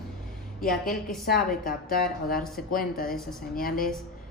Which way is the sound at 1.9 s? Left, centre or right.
Left.